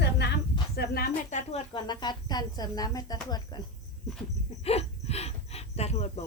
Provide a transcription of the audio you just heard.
สิร์ฟน้ำเสิร์ฟน้ำให้ตาทวดก่อนนะคะท่านเสิร์ฟน้ำให้ตาทวดก่อน ตาทวดบอก